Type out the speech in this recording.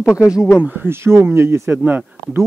Покажу вам, еще у меня есть одна.